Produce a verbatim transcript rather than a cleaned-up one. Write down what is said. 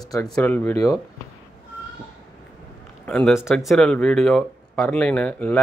Structural video. அந்த structural video பர்லைனு.